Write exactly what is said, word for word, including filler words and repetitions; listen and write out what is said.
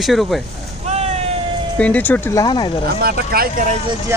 रुपये. पेंडी छोटी, लहान आहे जरा. मग आता काय करायचं जे.